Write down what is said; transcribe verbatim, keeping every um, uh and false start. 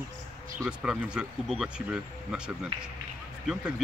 które sprawią, że ubogacimy nasze wnętrze. W piątek.